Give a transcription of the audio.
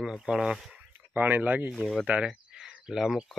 પણ પાણી લાગી ગયું વધારે, એટલે અમુક.